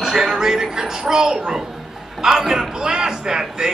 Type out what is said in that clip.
Generator control room. I'm gonna blast that thing.